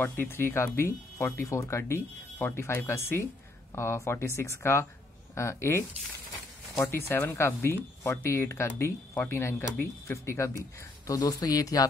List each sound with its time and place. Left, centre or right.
0.0 s speech: left
11.1 s speech: left